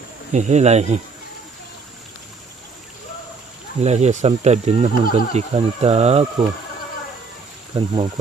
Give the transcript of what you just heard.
Hei helai hi Assam type dinna hmun kan tih kha a ni ta a, khu kan hmuh ang.